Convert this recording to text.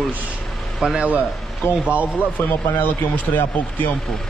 Panela com válvula, foi uma panela que eu mostrei há pouco tempo.